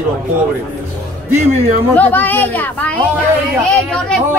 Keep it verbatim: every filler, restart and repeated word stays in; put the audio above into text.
Los pobres. Dime, mi amor. No, va ella, va ella, ella, yo respeto.